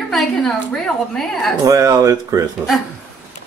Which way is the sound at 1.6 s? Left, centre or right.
Right.